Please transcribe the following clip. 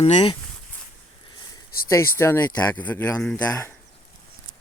Z tej strony tak wygląda.